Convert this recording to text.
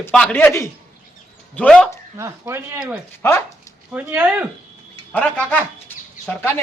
પાઘડી હતી, જોયો? ના, કોઈ નહીં આવ્યું. હા? કોઈ નહીં આવ્યું. અરે કાકા, સરકારને.